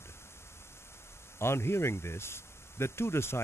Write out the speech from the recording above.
On hearing this, the two disciples